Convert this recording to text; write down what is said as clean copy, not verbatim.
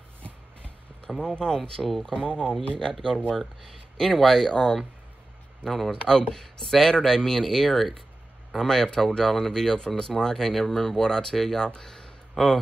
Come on home, sure. Come on home. You ain't got to go to work. Anyway, I don't know what. Oh, Saturday, me and Eric. I may have told y'all in the video from this morning. I can't never remember what I tell y'all. Oh.